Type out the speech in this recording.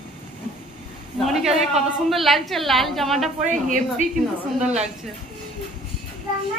মনিকা কত সুন্দর লাগছে লাল জামাটা পরে, হেভি কিন্তু সুন্দর লাগছে।